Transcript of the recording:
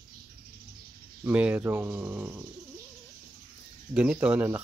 Merong ganito na.